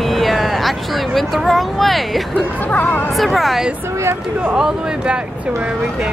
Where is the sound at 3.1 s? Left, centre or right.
Centre.